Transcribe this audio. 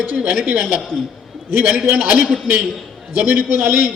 Vanity van लागती. ही vanity van आली कुठनी? जमीन विकून आली.